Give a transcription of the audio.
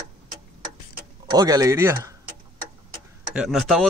Oh, qué alegría. No está.